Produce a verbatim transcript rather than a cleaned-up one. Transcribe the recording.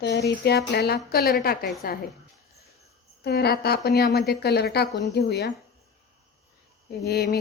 तर इथे आपल्याला कलर टाकायचा आहे. तर आता आपण यामध्ये कलर टाकून घेऊया. हे मी.